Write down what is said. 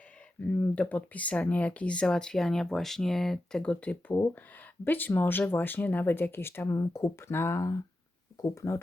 Do podpisania, jakieś załatwiania właśnie tego typu. Być może właśnie nawet jakieś tam kupno.